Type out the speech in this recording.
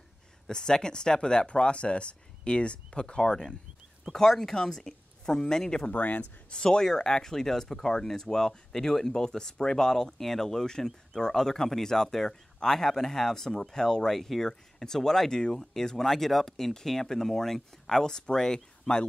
The second step of that process is Picardan. Picardan comes from many different brands. Sawyer actually does Picardan as well. They do it in both a spray bottle and a lotion. There are other companies out there. I happen to have some Repel right here. And so what I do is when I get up in camp in the morning, I will spray my